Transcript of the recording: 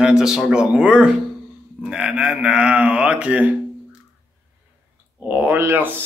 É só glamour? Não, não, não. Ó aqui. Olha.